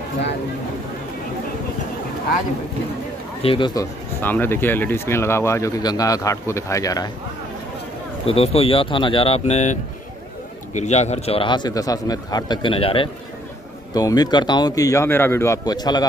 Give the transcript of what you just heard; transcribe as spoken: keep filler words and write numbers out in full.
ठीक दोस्तों, सामने देखिए L E D screen लगा हुआ है जो कि गंगा घाट को दिखाया जा रहा है। तो दोस्तों यह था नज़ारा अपने गिरजाघर चौराहा से दशाश्वमेध घाट तक के नज़ारे। तो उम्मीद करता हूँ कि यह मेरा वीडियो आपको अच्छा लगा।